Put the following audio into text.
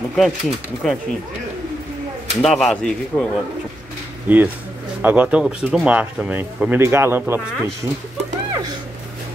No cantinho, no cantinho. Não dá vazio aqui que eu... Isso. Agora eu preciso do macho também. Pra me ligar a lâmpada lá pros pintinhos. Macho?